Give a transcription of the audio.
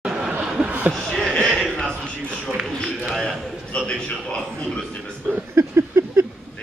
Ще Гегель нас учив, що дух ширяє за тих чертогах мудрості безсмертної.